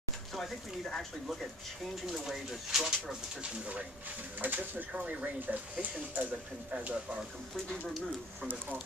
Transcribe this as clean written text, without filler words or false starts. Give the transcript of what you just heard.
So I think we need to actually look at changing the way the structure of the system is arranged. Our system is currently arranged that patients are completely removed from the cost.